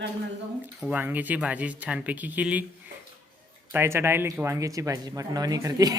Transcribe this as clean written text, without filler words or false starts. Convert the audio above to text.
वांग्याची भाजी छानपैकी केली. ताईचा डायलेक्ट, वांग्याची भाजी मटणावानी करते.